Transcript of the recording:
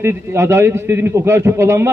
Adalet istediğimiz o kadar çok alan var.